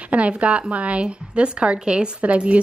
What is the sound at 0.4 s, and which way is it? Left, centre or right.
A woman's voice, right.